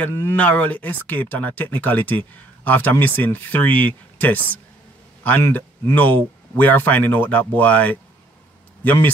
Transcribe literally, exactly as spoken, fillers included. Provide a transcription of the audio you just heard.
Narrowly escaped on a technicality after missing three tests. And now we are finding out that, boy, you missed.